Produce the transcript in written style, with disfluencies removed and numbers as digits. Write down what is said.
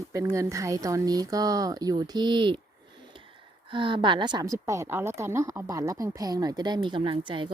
เป็นเงินไทยตอนนี้ก็อยู่ที่ บาทละ 38 เอาแล้วกันเนาะเอาบาทละแพงๆหน่อยจะได้มีกำลังใจ